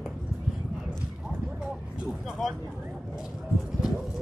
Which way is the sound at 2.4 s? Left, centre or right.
Centre.